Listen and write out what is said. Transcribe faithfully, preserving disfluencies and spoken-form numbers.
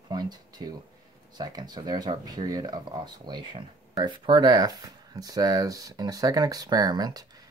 point two seconds. So there's our period of oscillation. All right, for part F, it says, in a second experiment,